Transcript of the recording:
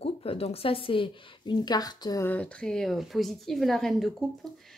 Coupe. Donc ça, c'est une carte très positive, la reine de coupe.